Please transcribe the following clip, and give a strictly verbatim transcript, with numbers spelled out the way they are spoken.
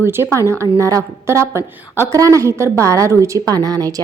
रुईचे पानं आणणार आहोत, तर आपण अकरा नाही तर बारा रुईची पानं आणायची.